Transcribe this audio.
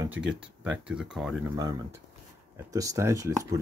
Going to get back to the card in a moment. At this stage, let's put